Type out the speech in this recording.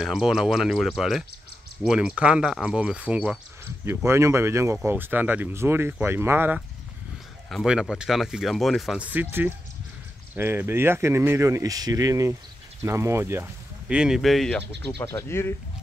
Ambao unauona ni ule pale. Huo ni mkanda ambao umefungwa juu. Kwa hiyo nyumba imejengwa kwa ustandard mzuri, kwa imara, ambayo inapatikana Kigamboni Fun City. Bei yake ni milioni 21. Hii ni bei ya kutupa tajiri.